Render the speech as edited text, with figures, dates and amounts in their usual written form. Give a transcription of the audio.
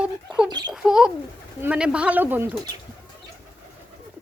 খুব খুব মানে ভালো বন্ধু।